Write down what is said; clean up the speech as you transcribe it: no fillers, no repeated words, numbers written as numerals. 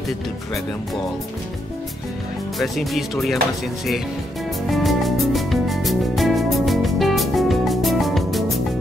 To Dragon Ball. Rest in peace, Toriyama Sensei.